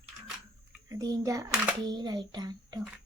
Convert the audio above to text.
അതിന്റെ അടിയിലായിട്ടാണ് കേട്ടോ.